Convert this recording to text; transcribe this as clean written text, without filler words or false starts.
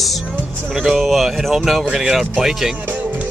I'm gonna go head home now. We're gonna get out biking.